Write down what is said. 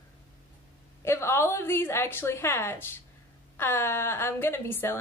If all of these actually hatch, I'm gonna be selling.